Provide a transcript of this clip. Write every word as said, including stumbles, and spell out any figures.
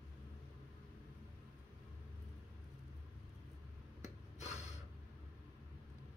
(no speech)